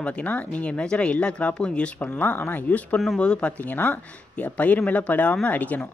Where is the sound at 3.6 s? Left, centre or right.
Left.